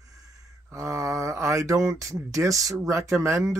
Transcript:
I don't disrecommend